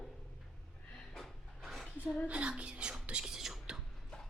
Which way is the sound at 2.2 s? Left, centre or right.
Right.